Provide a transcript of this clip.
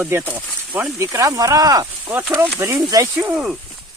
દેતો, પણ દીકરા મારા કોથરો ભરીને જઈશું.